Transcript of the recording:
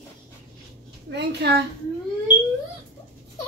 Venga.